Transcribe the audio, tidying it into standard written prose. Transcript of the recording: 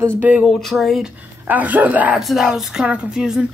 This big old trade after that, so that was kind of confusing.